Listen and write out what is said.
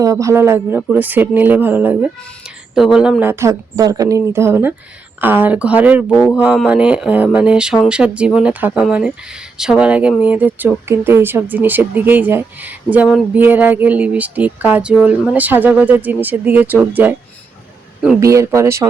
ভালো লাগবে না, পুরো সেট নিলে ভালো লাগবে। তো বললাম না থাক, দরকার নেই, নিতে হবে না। আর ঘরের বউ হওয়া মানে মানে সংসার জীবনে থাকা মানে সবার আগে মেয়েদের চোখ কিন্তু এইসব জিনিসের দিকেই যায়। যেমন বিয়ের আগে লিপস্টিক, কাজল, মানে সাজাগোজার জিনিসের দিকে চোখ যায়। বিয়ের পরে।